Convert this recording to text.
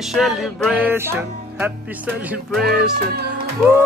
Celebration, happy celebration.